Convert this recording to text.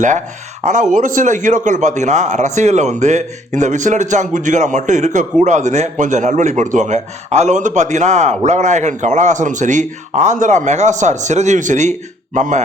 இல்லை. ஆனால் ஒரு சில ஹீரோக்கள் பார்த்தீங்கன்னா ரசிகர்களை வந்து இந்த விசிலடிச்சாங் குஞ்சுகளை மட்டும் இருக்கக்கூடாதுன்னு கொஞ்சம் நல்வழிப்படுத்துவாங்க. அதில் வந்து பார்த்தீங்கன்னா உலகநாயகன் கமலஹாசனும் சரி, ஆந்திரா மெகாஸ்டார் சிரஞ்சீவியும் சரி, நம்ம